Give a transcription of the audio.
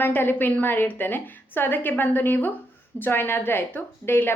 ಕಮೆಂಟಲ್ಲಿ pin ಮಾಡಿರ್ತೇನೆ. So ಅದಕ್ಕೆ ಬಂದು ನೀವು ಜಾಯ್ನ್ ಆದರೆ ಆಯಿತು. ಡೈಲಿ.